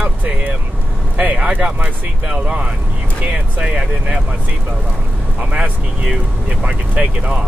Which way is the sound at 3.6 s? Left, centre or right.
Centre.